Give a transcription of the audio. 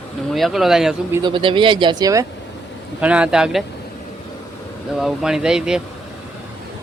હું એકલો જ અહીંયા છું, બીજો બધા વૈયા ગયા છે હવે, ઘણા હતા આગળ. તો આવું પાણી જાય છે.